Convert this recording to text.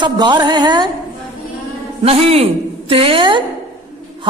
सब गा रहे हैं? नहीं। ते।